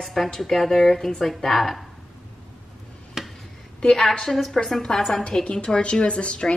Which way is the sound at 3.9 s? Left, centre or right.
Centre.